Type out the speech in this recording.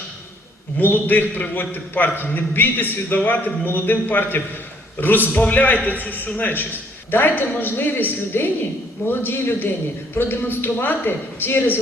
Молодих приводьте партії, не бійтесь віддавати молодим партіям, розбавляйте цю всю нечисть. Дайте можливість людині, молодій людині, продемонструвати ті результати.